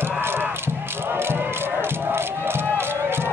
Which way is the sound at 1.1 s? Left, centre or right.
Right.